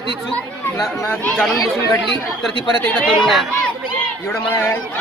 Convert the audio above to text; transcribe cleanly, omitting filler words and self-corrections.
ती चूक ना ना जाणून बसून घडली तर ती परत एकदा करू नये, एवढं मला.